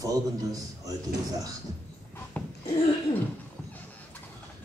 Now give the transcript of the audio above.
Folgendes heute gesagt.